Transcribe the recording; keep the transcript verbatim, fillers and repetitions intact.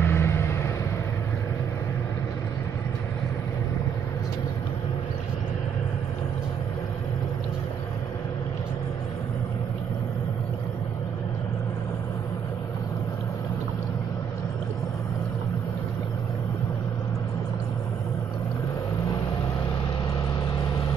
(no speech)